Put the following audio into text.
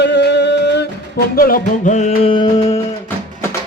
பொங்கல பொங்கல்.